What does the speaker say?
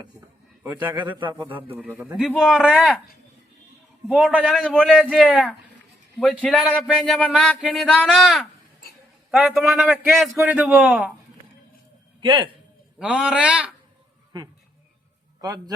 ওই টাকা দে, তারপর ধার দেবো তোকে, দে। দিব রে। বউটা জানিস বলেছে, ওই ছেলেটাকে প্যান্ট জামা না কিনে দাও না, তাহলে তোমার নামে কেস করে দেবো। কেস? হ্যাঁ রে। তোর।